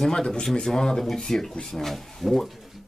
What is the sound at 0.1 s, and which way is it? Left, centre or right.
Speech, centre.